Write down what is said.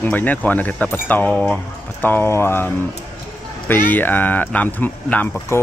មិញណាគ្រាន់តែគេទៅបន្តពីដាំបកគោ។